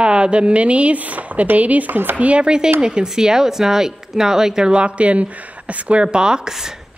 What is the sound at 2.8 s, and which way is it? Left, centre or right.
Speech, centre.